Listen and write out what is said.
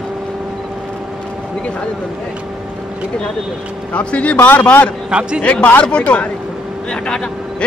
तापसी जी बाहर बाहर, तापसी एक बाहर फोटो।